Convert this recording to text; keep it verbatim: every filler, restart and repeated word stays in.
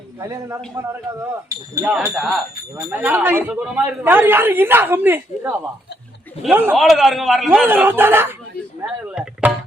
கல்யாணம் நடக்குமா நடக்காதோ? ஏன்டா? இவன் என்ன அவசரமா இருக்கு. யாரு யாரு என்ன கம்னி? இருடாவா? மோளக்காரங்க வரல. மோளக்காரர் வந்தாரா? மேல இல்ல.